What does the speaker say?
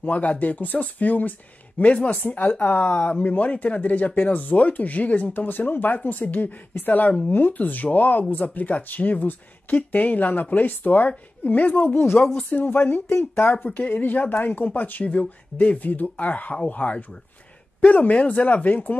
Um HD com seus filmes. Mesmo assim, a memória interna dele é de apenas 8 GB, então você não vai conseguir instalar muitos jogos, aplicativos que tem lá na Play Store. E mesmo alguns jogos você não vai nem tentar, porque ele já dá incompatível devido ao hardware. Pelo menos ela vem com